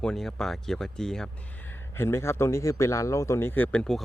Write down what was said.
วันนี้ครับป่าเขียวขจีครับ เห็นไหมครับ ตรงนี้คือเป็นลานโล่งตรงนี้คือเป็นภูเขา